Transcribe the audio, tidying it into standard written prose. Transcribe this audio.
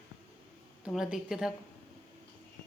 তোমরা দেখতে থাকো।